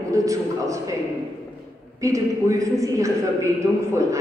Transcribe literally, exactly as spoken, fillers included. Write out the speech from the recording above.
Oder Zugausfällen. Bitte prüfen Sie Ihre Verbindung vor.